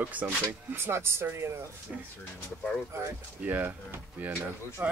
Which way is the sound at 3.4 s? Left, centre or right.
Right.